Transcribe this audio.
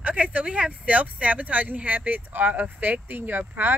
Okay, so we have self-sabotaging habits are affecting your progress.